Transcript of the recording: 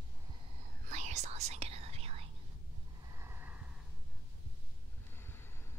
Let yourself sink into the feeling.